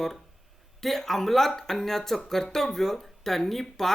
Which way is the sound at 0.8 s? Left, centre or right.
Centre.